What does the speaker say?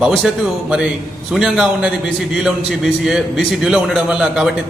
భవిష్యత్తు మరి శూన్యంగా ఉన్నది బీసీడీలో నుంచి బీసీడీలో ఉండడం వల్ల. కాబట్టి.